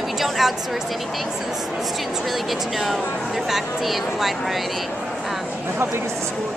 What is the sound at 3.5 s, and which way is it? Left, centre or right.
Speech, centre.